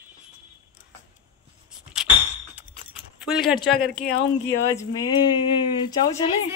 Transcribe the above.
Full खर्चा करके आऊंगी आज मैं। चाहो चले।